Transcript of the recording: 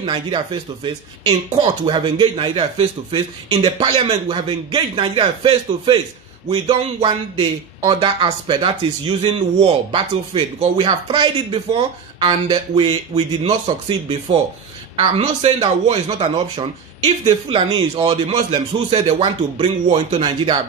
Nigeria face to face. In court, we have engaged Nigeria face to face. In the parliament, we have engaged Nigeria face to face. We don't want the other aspect, that is using war, battlefield, because we have tried it before and we did not succeed before. I'm not saying that war is not an option. If the Fulanis or the Muslims who said they want to bring war into Nigeria